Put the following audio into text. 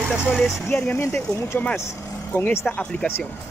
Soles diariamente o mucho más con esta aplicación.